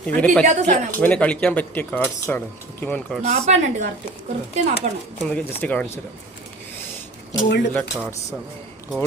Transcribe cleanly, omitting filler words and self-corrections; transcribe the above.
ഇവനെ കളിക്കാൻ പറ്റിയ കാർഡ്സാണ് പോക്കിമോൻ കാർഡ്സ്. 40 ഉണ്ട്, കറക്റ്റ് കൃത്യം 40. ഒന്ന് ജസ്റ്റ് കാണിച്ചു തരാം. നല്ല കാർഡ്സാണ്.